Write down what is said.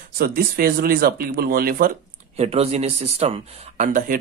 So this phase rule is applicable only for heterogeneous system, and the